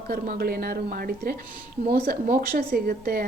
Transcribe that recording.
ಕರ್ಮಗಳೇನಾದ್ರು ಮಾಡಿದರೆ ಮೋಕ್ಷ ಸಿಗುತ್ತೆ.